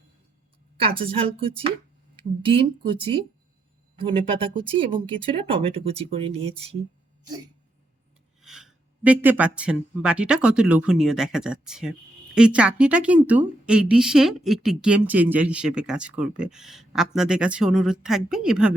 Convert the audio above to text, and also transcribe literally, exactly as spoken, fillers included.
কাঁচা ঝাল কুচি, ডিম কুচি, ধনেপাতা কুচি এবং কিছুটা টমেটো কুচি করে নিয়েছি। দেখতে পাচ্ছেন বাটিটা কত লোভনীয় দেখা যাচ্ছে। এই চাটনিটা কিন্তু এই ডিশে একটি গেম চেঞ্জার হিসেবে কাজ করবে। আপনাদের কাছে অনুরোধ থাকবে এভাবে।